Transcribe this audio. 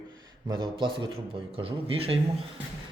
Металопластиковою трубою. Кажу, вішаємо.